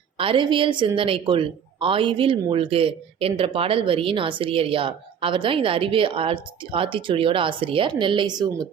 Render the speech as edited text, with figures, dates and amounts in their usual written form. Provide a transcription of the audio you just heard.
அறிவியல் சிந்தனைக்குள் ஆய்வில் மூழ்கு என்ற பாடல் வரியின் ஆசிரியர் யார்? அவர் தான் இந்த அறிவியல் ஆத்திச்சூடியோட ஆசிரியர் நெல்லை சு. முத்து.